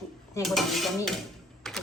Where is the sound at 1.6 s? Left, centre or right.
Centre.